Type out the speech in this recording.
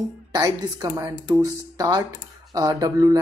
Type this command to start WLAN.